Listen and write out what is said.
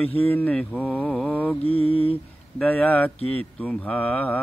होगी दया की तुम्हारी।